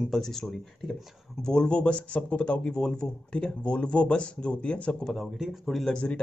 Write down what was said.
Simple सी story, ठीक है। Volvo bus सबको पता होगी, वोल्वो, ठीक है, वोल्वो बस जो होती है सबको पता होगी, ठीक है, थोड़ी लग्जरी।